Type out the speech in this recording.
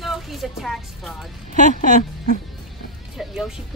No, he's a tax fraud. Yoshi.